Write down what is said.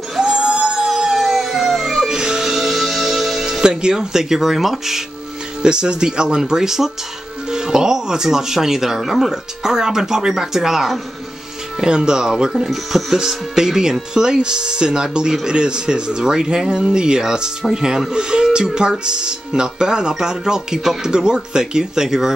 Thank you. Thank you very much. This is the Ellen bracelet. Oh, it's a lot shinier than I remember it. Hurry up and put me back together! And we're gonna put this baby in place, and I believe it is his right hand. Yeah, that's his right hand. Two parts. Not bad, not bad at all. Keep up the good work. Thank you. Thank you very much.